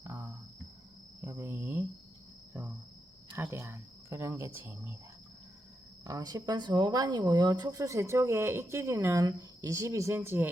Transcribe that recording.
여기 또 화려한 그런 개체입니다. 10번 소반이고요. 촉수 세 쪽에 잎 길이는 22cm에.